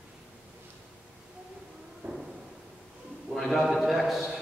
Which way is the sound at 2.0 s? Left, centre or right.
Right.